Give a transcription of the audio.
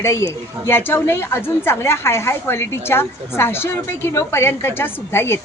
आहे. याच्याहूनही अजून चांगल्या हाय हाय क्वालिटीच्या 600 रुपये किलोपर्यंतच्या सुद्धा येतात.